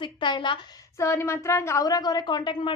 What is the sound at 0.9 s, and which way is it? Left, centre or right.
Speech, left.